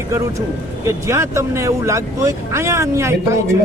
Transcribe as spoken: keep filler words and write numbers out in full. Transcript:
કરું છું કે જ્યાં તમને એવું લાગતું હોય કે અહીંયા અન્યાય થાય છે.